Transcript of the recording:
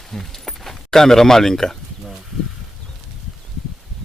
Камера маленька. Да.